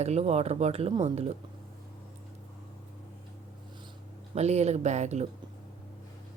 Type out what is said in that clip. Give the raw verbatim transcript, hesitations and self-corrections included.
Water bottle, మందులు, మళ్ళీ వీళ్ళకి బ్యాగులు.